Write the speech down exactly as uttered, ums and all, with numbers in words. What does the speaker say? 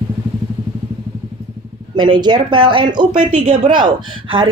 Manajer P L N U P tiga Berau, Hari.